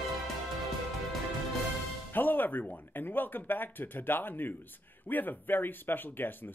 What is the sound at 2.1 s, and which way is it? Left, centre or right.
Speech, left.